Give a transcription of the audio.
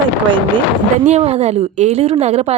ఎక్కువైంది. ధన్యవాదాలు. ఏలూరు నగరపాలక.